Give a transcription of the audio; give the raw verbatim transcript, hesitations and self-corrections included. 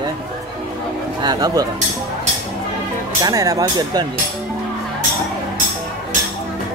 À, cá vược à? Cá này là bao nhiêu tiền cân chị?